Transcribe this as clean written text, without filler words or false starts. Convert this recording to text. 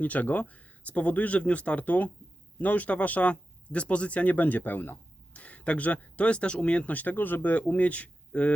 Niczego spowoduje, że w dniu startu no już ta wasza dyspozycja nie będzie pełna. Także to jest też umiejętność tego, żeby umieć.